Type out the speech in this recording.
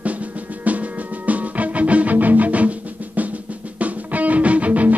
(no speech)